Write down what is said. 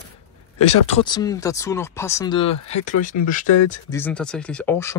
Ich habe trotzdem dazu noch passende Heckleuchten bestellt. Die sind tatsächlich auch schon